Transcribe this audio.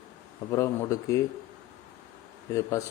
அப்புறம் முடுக்கு. இது ஃபஸ்ட்.